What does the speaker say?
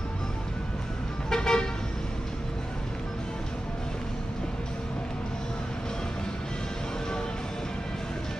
(no speech)